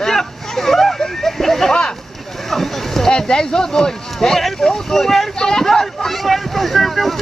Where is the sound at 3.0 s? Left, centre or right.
Left.